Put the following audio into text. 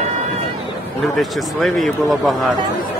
Люди щасливі і було багато.